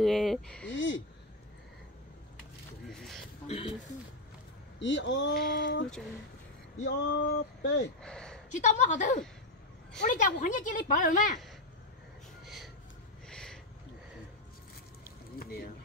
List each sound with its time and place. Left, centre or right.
0.0 s speech: centre
0.7 s speech: left
2.9 s a sound: centre
3.4 s speech: left
4.7 s speech: left
6.8 s speech: left
8.0 s speech: centre
8.5 s a woman's voice: left
12.4 s a sound: centre
15.3 s speech: left